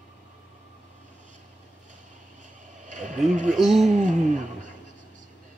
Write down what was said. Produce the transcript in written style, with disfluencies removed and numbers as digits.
Ooh.